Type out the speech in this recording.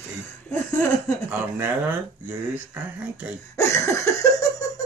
I'll never use a hanky.